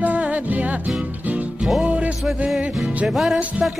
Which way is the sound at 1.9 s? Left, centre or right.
Right.